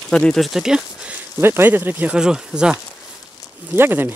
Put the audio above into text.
По одной и той же тропе. По этой тропе я хожу за ягодами.